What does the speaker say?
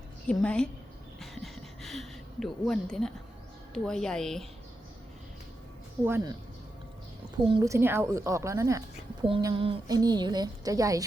เห็นไหม ดูอ้วนทีน่ะ ตัวใหญ่ อ้วน พุงดูสิเนี่ยเอาอึออกแล้วนะเนี่ย พุงยังไอ้นี่อยู่เลย จะใหญ่